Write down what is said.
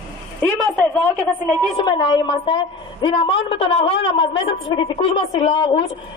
Είμαστε εδώ και θα συνεχίσουμε να είμαστε. Δυναμώνουμε τον αγώνα μας μέσα από τους φοιτητικούς μας συλλόγους.